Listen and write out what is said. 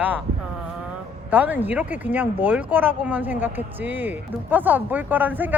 아. 나는 이렇게 그냥 멀 거라고만 생각했지 높아서 안 보일 거란 생각.